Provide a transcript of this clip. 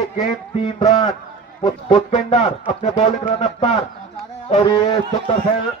गेंद 3 रन। पुष्पेंद्र अपने bowling run up पर और ये सुंदर से।